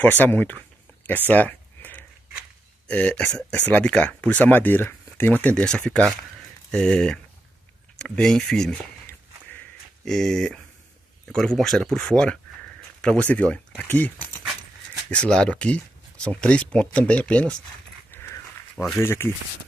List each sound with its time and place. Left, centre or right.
0.0 s a sound: left
2.9 s speech: centre
9.0 s walk: left
10.0 s speech: centre
18.1 s dog: left
18.9 s speech: left